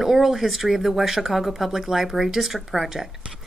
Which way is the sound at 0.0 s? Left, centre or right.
Centre.